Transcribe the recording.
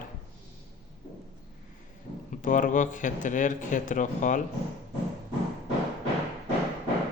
বর্গক্ষেত্রের ক্ষেত্রফল।